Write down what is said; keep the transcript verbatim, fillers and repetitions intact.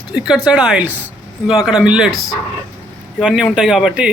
ఇక్కడ side oils, ఇంకో అక్కడ మిల్లెట్స్, ఇవన్నీ ఉంటాయి కాబట్టి.